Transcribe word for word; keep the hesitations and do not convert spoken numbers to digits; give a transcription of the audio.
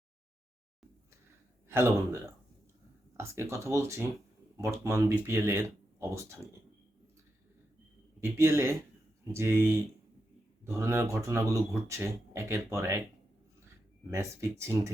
Hello বন্ধুরা, আজকে কথা বলছি বর্তমান বিপিএল এর অবস্থা নিয়ে। বিপিএলে যেই ধরনের ঘটনাগুলো ঘটছে একের পর এক, ম্যাচ ফিক্সিং।